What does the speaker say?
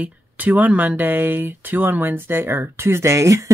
2 on Monday, 2 on Wednesday, or Tuesday.